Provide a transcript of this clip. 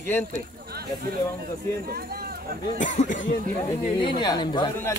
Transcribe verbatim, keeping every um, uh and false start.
Siguiente. Y así le vamos haciendo. También. Y entre línea y línea va a haber una